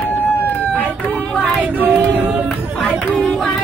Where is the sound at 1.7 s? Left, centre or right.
Right.